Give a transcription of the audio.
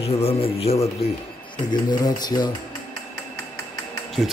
Pokażę Wam, jak działa tutaj regeneracja. Czyli